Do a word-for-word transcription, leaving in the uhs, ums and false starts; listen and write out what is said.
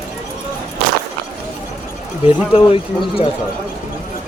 ভেরিতেও এই চিংড়ি চাষ হয়।